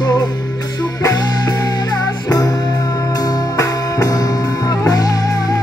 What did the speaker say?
Y su corazón.